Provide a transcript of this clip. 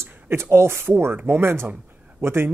It's all forward momentum. What they